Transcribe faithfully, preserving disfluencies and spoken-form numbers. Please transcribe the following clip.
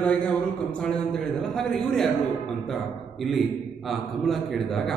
ಅವರು ಕಂಸಾಳೆ ಅಂತ ಹೇಳಿದಲ್ಲ, ಹಾಗಾದ್ರೆ ಇವ್ರು ಯಾರು ಅಂತ ಇಲ್ಲಿ ಆ ಕಮಲ ಕೇಳಿದಾಗ.